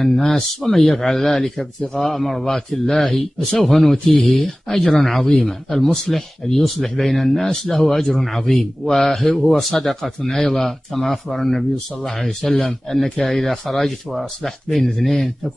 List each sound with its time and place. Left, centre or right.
0.0 s speech: centre